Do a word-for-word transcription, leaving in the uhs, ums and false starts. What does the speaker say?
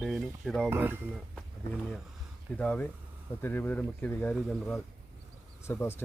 ഇടയനും പിതാവുമായിരിക്കുന്ന അഭിമന്യ പിതാവെ, ബത്തേരി രൂപതയുടെ മുഖ്യ വികാരി ജനറൽ സെബാസ്റ്റ്യൻ.